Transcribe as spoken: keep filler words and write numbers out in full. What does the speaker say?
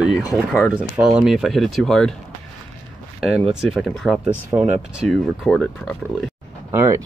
The whole car doesn't fall on me if I hit it too hard. And let's see if I can prop this phone up to record it properly. All right,